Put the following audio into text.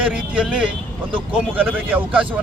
ರೀತಿಯಲ್ಲಿ ಒಂದು ಕೋಮು ಗಲಭೆಗೆ ಅವಕಾಶವನ್ನು.